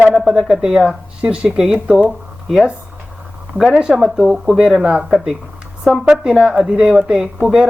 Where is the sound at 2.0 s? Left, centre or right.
Centre.